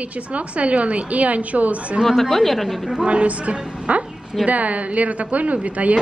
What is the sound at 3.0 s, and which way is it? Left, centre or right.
A woman's voice, right.